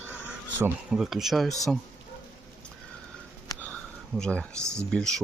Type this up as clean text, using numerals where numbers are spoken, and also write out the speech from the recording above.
Все, виключаюся. Вже збільшу.